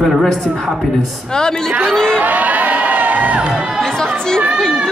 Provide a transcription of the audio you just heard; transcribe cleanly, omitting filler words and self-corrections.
Rest in Happiness. Ah, mais il est connu. Il est sorti.